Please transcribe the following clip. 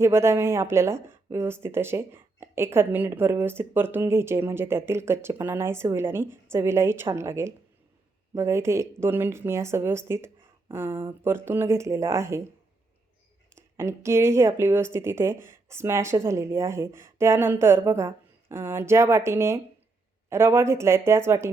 हे बदाम हे आपल्याला व्यवस्थित असे एखाद मिनिटभर व्यवस्थित परतून घ्यायचे, म्हणजे त्यातील कच्चेपणा नाहीसे होईल आणि चवीलाही छान लागेल. बघा, इथे 1-2 मिनिट मी असं व्यवस्थित परतून घेतलेलं आहे आणि केळी ही आपली व्यवस्थित इथे स्मॅश झालेली आहे. त्यानंतर बघा, ज्या वाटीने रवा घेतला आहे त्याच वाटीने.